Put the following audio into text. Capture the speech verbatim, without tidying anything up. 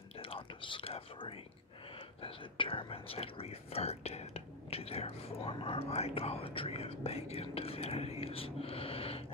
On discovering that the Germans had reverted to their former idolatry of pagan divinities.